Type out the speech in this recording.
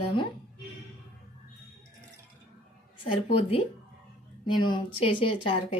సరిపోద్ది నేను చేసే చారుకై.